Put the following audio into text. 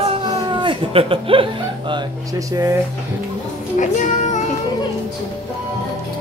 Bye. 谢谢. 안녕.